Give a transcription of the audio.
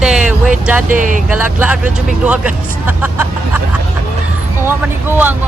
Wait, daddy, galaglaag na jud mig duha, guys. Wa man ni guwang.